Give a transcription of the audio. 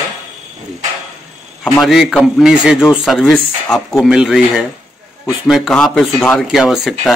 हमारी कंपनी से जो सर्विस आपको मिल रही है उसमें कहाँ पे सुधार की आवश्यकता?